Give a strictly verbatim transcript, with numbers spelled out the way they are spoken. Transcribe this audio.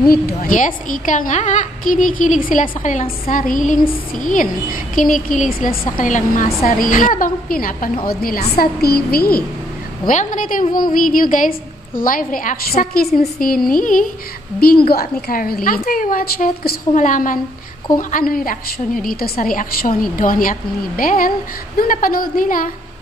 Ni Donny. Yes, ika nga, kinikilig sila sa kanilang sariling scene. Kinikilig sila sa kanilang mga sarili habang pinapanood nila sa T V. Well, narito yung buong video, guys. Live reaction sa kissing scene ni Bingo at ni Caroline. After you watch it, gusto ko malaman kung ano yung reaction nyo dito sa reaction ni Donny at ni Belle nung napanood nila.